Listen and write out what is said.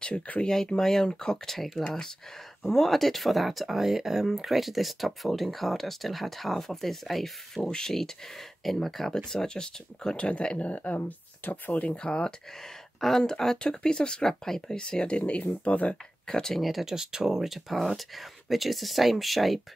to create my own cocktail glass. And what I did for that, I created this top folding card. I still had half of this A4 sheet in my cupboard, so I just turned that in a top folding card. And I took a piece of scrap paper. You see, I didn't even bother cutting it. I just tore it apart, which is the same shape.